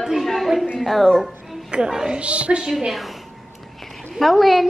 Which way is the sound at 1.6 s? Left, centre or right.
Right.